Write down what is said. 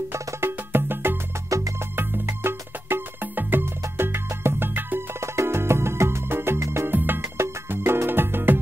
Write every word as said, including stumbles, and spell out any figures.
(no speech)